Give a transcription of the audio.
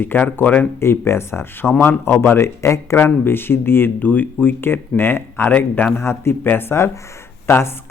শিকার করেন এই পেসার। সমান ওভারে ১ রান বেশি দিয়ে ২ উইকেট নেয় আরেক ডানহাতি পেসার।